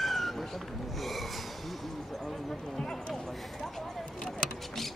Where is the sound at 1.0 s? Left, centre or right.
Centre.